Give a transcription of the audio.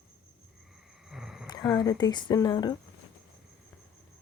హారతి ఇస్తున్నారు.